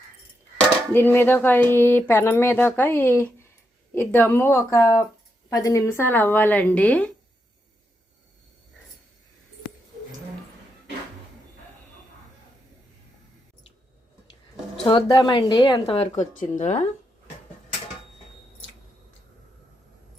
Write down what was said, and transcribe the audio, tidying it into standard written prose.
దీని మీద ఒక ఈ పెనం మీద ఒక ఈ దమ్ము ఒక 10 నిమిషాలు అవ్వాలండి. చూద్దామండి ఎంతవరకు వచ్చిందో.